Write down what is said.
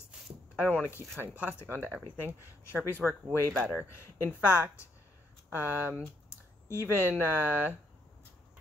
I don't want to keep tying plastic onto everything. Sharpies work way better. In fact, even